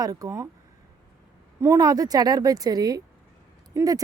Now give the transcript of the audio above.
இருக்கும். மூணாவது செடர்பை செரி. இந்த.